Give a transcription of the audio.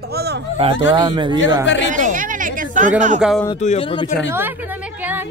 Todo. Para todas medidas. Llévele, que ¿Por qué no has buscado uno tuyo, pues, bicha? No, es que no me quedan.